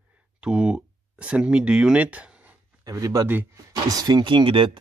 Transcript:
to send me the unit. Everybody is thinking that